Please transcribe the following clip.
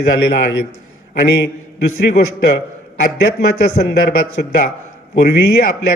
झालेला आहे. आणि दुसरी गोष्ट, अध्यात्माच्या संदर्भात सुद्धा पूर्वीही आपल्या.